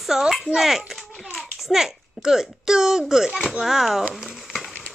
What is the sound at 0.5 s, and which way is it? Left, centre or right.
A child's voice, centre.